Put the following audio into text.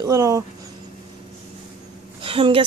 Little, I'm guessing.